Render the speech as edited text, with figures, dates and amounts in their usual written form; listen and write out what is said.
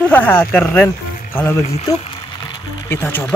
Wah, keren. Kalau begitu, kita coba.